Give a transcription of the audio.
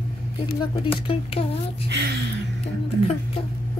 Good luck with these code cards. Got another code card.